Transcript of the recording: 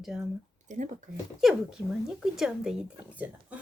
Kucağıma. Dene bakalım. Gel bakayım anne, kucağımda yedireyim sana.